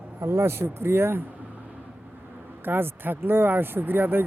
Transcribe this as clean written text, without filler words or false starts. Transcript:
আল্লাহ শুক্রিয়া, কাজ থাকলেও আর শুক্রিয়া আদায়।